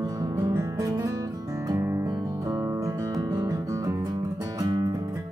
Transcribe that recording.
(no speech)